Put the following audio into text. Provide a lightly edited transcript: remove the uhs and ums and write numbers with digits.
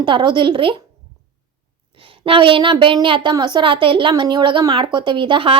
ತರೋದಿಲ್ಲ ರೀ. ನಾವು ಏನೋ ಬೆಣ್ಣೆ ಆತ, ಮೊಸರು ಆತ ಎಲ್ಲ ಮನೆಯೊಳಗೆ ಮಾಡ್ಕೋತೇವೆ. ಇದು ಹಾಲು.